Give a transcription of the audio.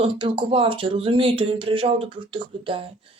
Спілкувався, розумієте, він приїжджав до простих людей.